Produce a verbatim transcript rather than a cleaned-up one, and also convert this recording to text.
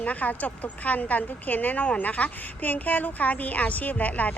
นะคะ จบทุกคันดันทุกเคสแน่นอนนะคะ เพียงแค่ลูกค้ามีอาชีพและราย